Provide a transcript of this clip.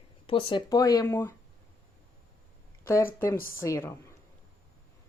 Посипаємо тертим сиром.